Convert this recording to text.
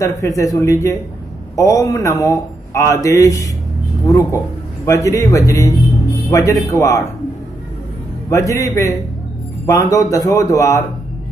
फिर से सुन लीजिए। ओम नमो आदेश गुरु को, वज्री वज्री वज्र कवाड़, वज्री पे बांधो दसों द्वार।